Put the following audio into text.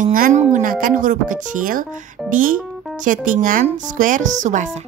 Dengan menggunakan huruf kecil di chattingan Square Tsubasa.